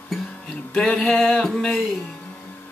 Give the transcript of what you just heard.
In a bed half made.